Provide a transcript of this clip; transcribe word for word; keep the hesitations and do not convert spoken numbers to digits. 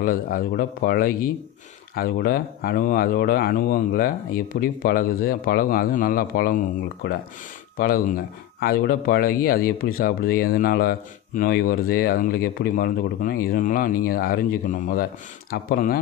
நல்லது. அது கூட பழகி அது கூட அனுபவம் அதோட அனுபவங்களை எப்படி பழகுது பழகும். அதுவும் நல்லா பழகும் உங்களுக்கு கூட பழகுங்க. அது கூட பழகி அது எப்படி சாப்பிடுது, எதனால் நோய் வருது, அதுங்களுக்கு எப்படி மருந்து கொடுக்கணும், இதெல்லாம் நீங்கள் அறிஞ்சிக்கணும் மொதல். அப்புறம் தான்.